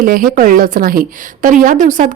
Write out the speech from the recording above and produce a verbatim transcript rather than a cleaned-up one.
हे कळलंच नाही. तर या दिवसात.